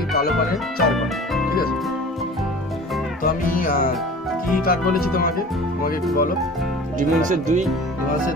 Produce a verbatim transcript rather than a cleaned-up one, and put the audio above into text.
কালো পানের চার কণা, ঠিক আছে? তো আমি কি কার্ড বলেছি তোমাকে, তোমাকে একটু বলো। ডিমন্সের দুই, ডিমন্সের।